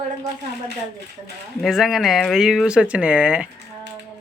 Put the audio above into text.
కోసం అబద్ధాలు చెప్తున్నావా? నిజంగానే 1000 వ్యూస్ వచ్చినాయి.